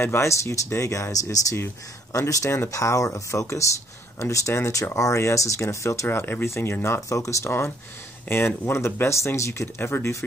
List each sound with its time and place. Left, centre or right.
0.0 s speech: left
1.3 s speech: left
6.0 s speech: left